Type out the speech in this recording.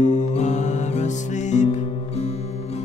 Are asleep.